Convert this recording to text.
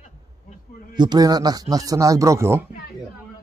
Jo, prý nachcená jak brok, jo? Jo.